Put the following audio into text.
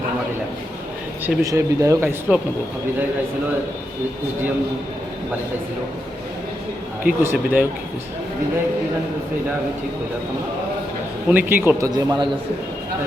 ধর্মাটিলা। সে বিষয়ে বিধায়ক আইসলো আপনাদের? বিধায়ক আইছিল, এসডিএম বাড়িতে আইছিল। কি কইছে বিধায়ক, কি কইছে? বিধায়ক কি জানি করছে, এটা আমি ঠিক কইতে পারতাম না। উনি কি করতো যে মারা গেছে?